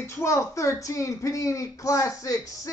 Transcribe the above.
12-13 Panini Classic.